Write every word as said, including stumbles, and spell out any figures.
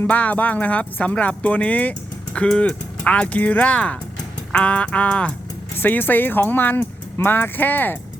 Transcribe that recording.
บ้าบ้างนะครับสำหรับตัวนี้คือ Akira R R C C ของมันมาแค่